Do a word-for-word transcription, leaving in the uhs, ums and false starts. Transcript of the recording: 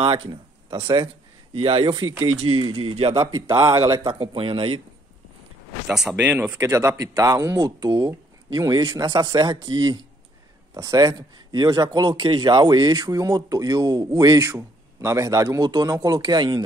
Máquina, tá certo? E aí eu fiquei de, de, de adaptar, a galera que tá acompanhando aí, tá sabendo? Eu fiquei de adaptar um motor e um eixo nessa serra aqui, tá certo? E eu já coloquei já o eixo e o motor, e o, o eixo, na verdade, o motor não coloquei ainda.